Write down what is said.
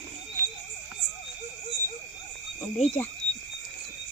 બે જા.